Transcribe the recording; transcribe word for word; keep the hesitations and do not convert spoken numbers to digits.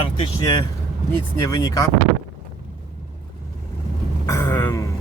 Praktycznie nic nie wynika.